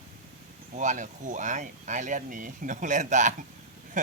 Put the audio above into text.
เมื่อวานเนี่ยขู่อ้าย อ้ายแล่นหนี น้องแล่นตาม